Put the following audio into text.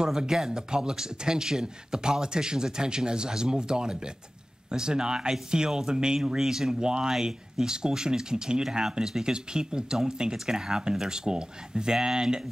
Sort of, again, the public's attention, the politicians' attention has moved on a bit. Listen, I feel the main reason why these school shootings continue to happen is because people don't think it's going to happen to their school. Then